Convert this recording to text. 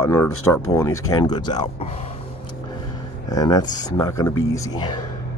In order to start pulling these canned goods out. And that's not going to be easy.